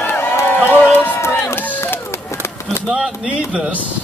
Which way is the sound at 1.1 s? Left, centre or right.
Left.